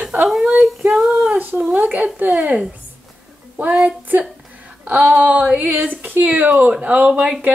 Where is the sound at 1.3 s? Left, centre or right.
Right.